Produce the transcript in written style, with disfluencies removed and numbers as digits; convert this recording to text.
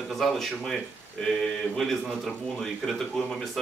Казали, що ми вилізли на трибуну і критикуємо місцеве.